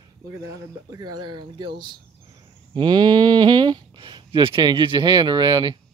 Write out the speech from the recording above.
Look at that. Look at that there on the gills. Mm-hmm. Just can't get your hand around him.